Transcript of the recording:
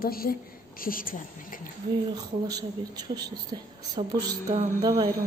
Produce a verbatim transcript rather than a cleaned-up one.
Листвать мекунад. Вы холаша би чӣ шуста? Сабуш ганда вайрон.